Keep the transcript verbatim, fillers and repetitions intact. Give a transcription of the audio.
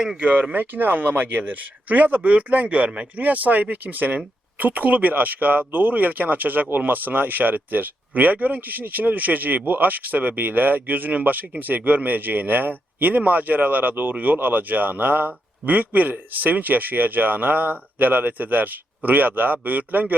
Görmek ne anlama gelir? Rüyada böğürtlen görmek, rüya sahibi kimsenin tutkulu bir aşka doğru yelken açacak olmasına işarettir. Rüya gören kişinin içine düşeceği bu aşk sebebiyle gözünün başka kimseyi görmeyeceğine, yeni maceralara doğru yol alacağına, büyük bir sevinç yaşayacağına delalet eder. Rüyada böğürtlen